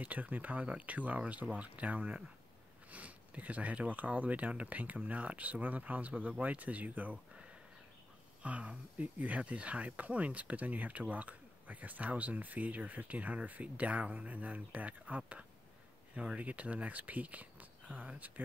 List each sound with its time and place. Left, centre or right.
0.0 s speech: right